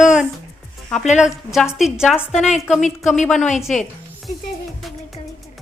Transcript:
आपल्याला जास्तीत जास्त नाही, कमीत कमी बनवायचे. तिथे हे सगळे कमी करा.